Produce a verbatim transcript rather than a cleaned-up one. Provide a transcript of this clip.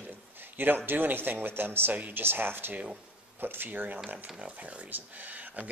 You don't do anything with them, so you just have to put fury on them for no apparent reason. I'm